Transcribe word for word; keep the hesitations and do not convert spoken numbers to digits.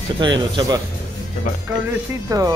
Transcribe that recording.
¿Qué está viendo, Chapa? Cablecito.